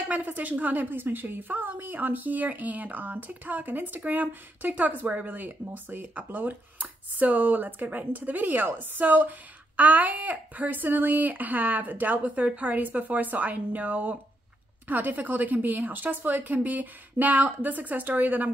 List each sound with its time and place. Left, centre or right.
0.1 s a woman's voice: right